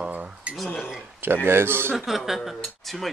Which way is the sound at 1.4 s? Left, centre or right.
Right.